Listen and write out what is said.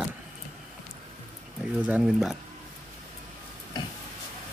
Đấy, gơ dán nguyên bản.